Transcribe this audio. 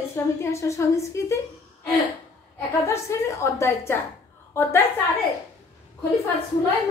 ইসলাম ইতিহাস ও সংস্কৃতি একাদশ শ্রেণীর অধ্যায় 4। অধ্যায় 4-এ খলিফা।